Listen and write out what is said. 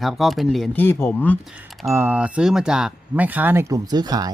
ครับก็เป็นเหรียญที่ผม ซื้อมาจากแม่ค้าในกลุ่มซื้อขาย